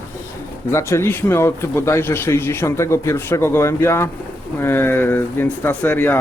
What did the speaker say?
Zaczęliśmy od bodajże 61 gołębia, więc ta seria